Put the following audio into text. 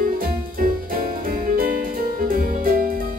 (no speech)